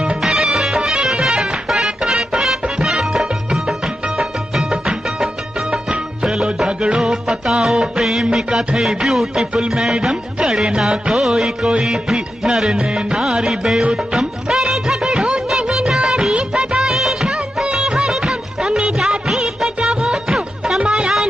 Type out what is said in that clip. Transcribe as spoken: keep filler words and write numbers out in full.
ચલો ઝઘડો પતાવો, પ્રેમિકા થઈ બ્યુટીફુલ મેડમ, ચડે ના કોઈ કોઈ થી નર ને નારી બે ઉત્તમ. કરે ઝઘડો નહીં નારી સદાય શાંત એ હરદમ, તમે જાતે બજાવો છો તમારા.